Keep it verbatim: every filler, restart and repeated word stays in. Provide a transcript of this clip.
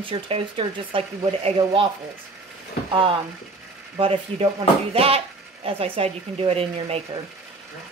Your toaster just like you would Eggo waffles. Um, but if you don't want to do that, as I said, you can do it in your maker.